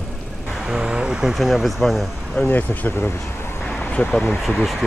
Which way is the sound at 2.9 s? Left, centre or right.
Left.